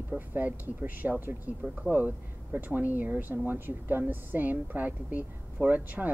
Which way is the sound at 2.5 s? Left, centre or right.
Right.